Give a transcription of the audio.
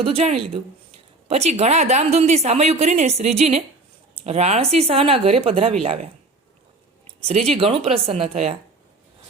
બધું જાણી લીધું. પછી ઘણા ધામધૂમથી સામયું કરીને શ્રીજીને રાણસી શાહના ઘરે પધરાવી લાવ્યા. શ્રીજી ઘણું પ્રસન્ન થયા.